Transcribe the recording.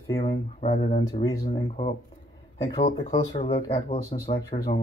Feeling rather than to reason, end quote. A closer look at Wilson's lectures on